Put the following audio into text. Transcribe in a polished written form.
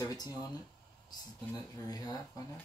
17 on it. This is the nets we have right now.